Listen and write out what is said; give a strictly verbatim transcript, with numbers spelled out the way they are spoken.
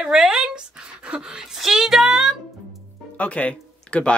Rings? See them? Okay, goodbye.